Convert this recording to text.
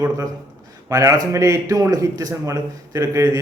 കൊടുത്ത മലയാള സിനിമയിലെ ഏറ്റവും കൂടുതൽ ഹിറ്റ് സിനിമകൾ തിരക്കെഴുതി.